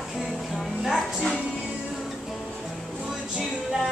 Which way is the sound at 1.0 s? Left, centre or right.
Centre.